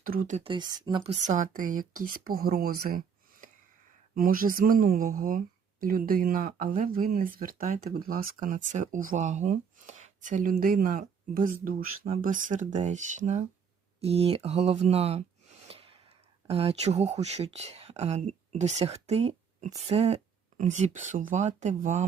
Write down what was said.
Втрутитись, написати якісь погрози, може, з минулого людина, але ви не звертайте, будь ласка, на це увагу. Ця людина бездушна, безсердечна і головна, чого хочуть досягти, це зіпсувати вам.